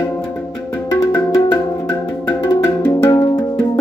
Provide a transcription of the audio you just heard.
(no speech)